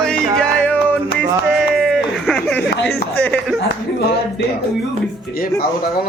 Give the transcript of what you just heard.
Jayon Bistel. Happy birthday to you. এ ভালো টাকা।